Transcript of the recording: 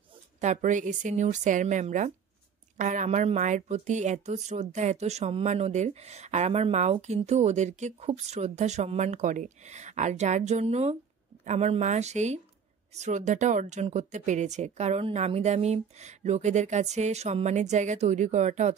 তারপরে এসএনইউর স্যার ম্যামরা। আর আমার মায়ের প্রতি এত শ্রদ্ধা, এত সম্মান ওদের, আর আমার মাও কিন্তু ওদেরকে খুব শ্রদ্ধা সম্মান করে, আর যার জন্য আমার মা সেই শ্রদ্ধাটা অর্জন করতে পেরেছে। কারণ নামি দামি লোকেদের কাছে সম্মানের জায়গা তৈরি করাটা।